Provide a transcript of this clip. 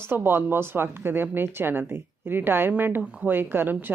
دوستو، بہت بہت سواگت کردے ہاں اپنے چینل تے۔ ریٹائرمنٹ ہوئے کرمچاری۔